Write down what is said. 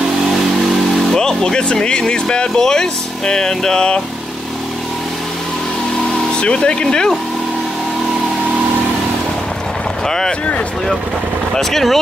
Well, we'll get some heat in these bad boys and see what they can do. All right. Serious, Leo. It's getting really